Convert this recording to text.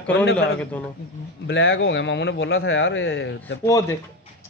करो हिला के दोनों। ब्लैक हो गया, मामू ने बोला था यार ये जब वो देख।